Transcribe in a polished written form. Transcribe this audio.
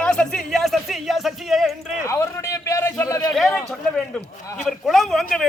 சசியா சசியா சசியா என்று அவருடைய பேரை சொல்ல வேண்டும். பேரை சொல்ல வேண்டும். இவர் குலம் வாங்க.